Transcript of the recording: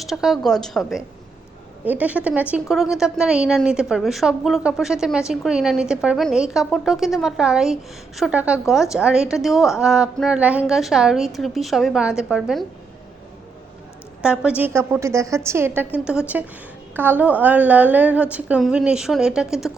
টাকা গজ হবে। এটার সাথে ম্যাচিং করেও কিন্তু আপনারা ইনার নিতে পারবেন। সবগুলো কাপড়ের সাথে ম্যাচিং করে ইনার নিতে পারবেন। এই কাপড়টাও কিন্তু মাত্র 250 টাকা গজ। আর এটা দিয়েও আপনার লেহেঙ্গা, শাড়ি, থ্রি পিস সবই বানাতে পারবেন। তারপর যে কাপড়টি দেখাচ্ছি এটা কিন্তু হচ্ছে কালো আর লালের হচ্ছে কম্বিনেশন। এটা কিন্তু।